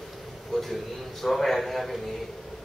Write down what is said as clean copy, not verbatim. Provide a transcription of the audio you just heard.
พูดถึงซูเปอร์แมนนะครับเพลงนี้